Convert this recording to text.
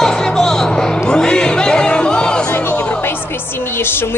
Ми переможемо! Європейської сім'ї, що ми.